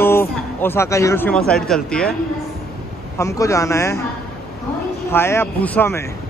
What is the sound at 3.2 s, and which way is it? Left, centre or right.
Speech, centre.